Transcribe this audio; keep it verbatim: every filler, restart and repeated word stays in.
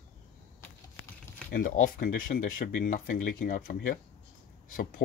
In the off condition, there should be nothing leaking out from here. So